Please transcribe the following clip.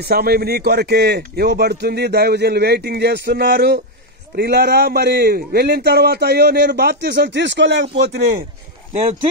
సమయం నీ కొరకే ఇవ్వబడుతుంది. దైవజనులు వెయిటింగ్ చేస్తున్నారు. ప్రియులారా, మరి వెళ్ళిన తర్వాత అయ్యో నేను బాప్తిసం తీసుకోలేకపోతుని, నేను.